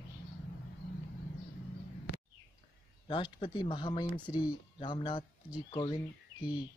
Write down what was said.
राष्ट्रपति महामहिम श्री रामनाथ जी कोविंद की।